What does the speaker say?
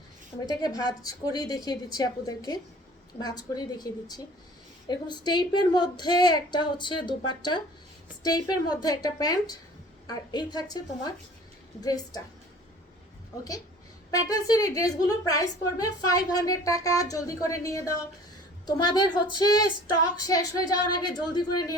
আমি এটাকে ভাঁজ করেই দেখিয়ে দিচ্ছি আপুদেরকে, ভাঁজ করেই দেখিয়ে দিচ্ছি। এরকম স্টেপের মধ্যে একটা হচ্ছে দোপাট্টা, স্টেপের মধ্যে একটা প্যান্ট, আর এই থাকছে তোমার ড্রেসটা। ওকে, প্যাটার্নসের এই ড্রেসগুলোর প্রাইস পড়বে 500 টাকা। জলদি করে নিয়ে দাও, তোমাদের হচ্ছে স্টক শেষ হয়ে যাওয়ার আগে জলদি করে নিয়ে।